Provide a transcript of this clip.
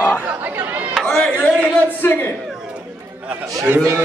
All right, you ready? Let's sing it.